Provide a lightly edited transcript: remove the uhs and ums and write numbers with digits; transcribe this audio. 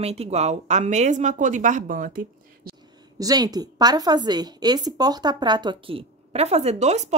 Igual, a mesma cor de barbante. Gente, para fazer esse porta-prato aqui, para fazer dois